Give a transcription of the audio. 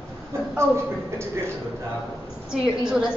Oh. To get to the top. So your easel doesn't.